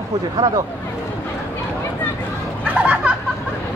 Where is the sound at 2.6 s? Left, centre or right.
Centre.